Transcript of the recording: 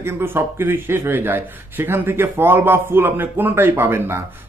কিন্তু সবকিছুই শেষ হয়ে যায়, সেখান থেকে ফল বা ফুল আপনি কোনোটাই পাবেন না।